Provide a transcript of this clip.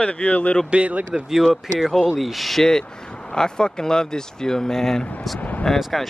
The view a little bit. Look at the view up here. Holy shit. I fucking love this view, man. It's kind of